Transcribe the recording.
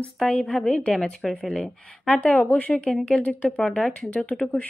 স্থায়ীভাবে ড্যামেজ করে ফেলে। আর তাই অবশ্যই কেমিক্যালযুক্ত প্রোডাক্ট যতটুকু